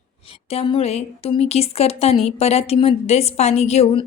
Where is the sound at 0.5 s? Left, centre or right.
Left.